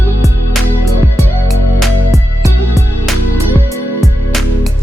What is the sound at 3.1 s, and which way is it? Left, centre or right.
Music, centre.